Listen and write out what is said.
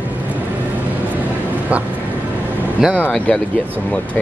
Now I got to get some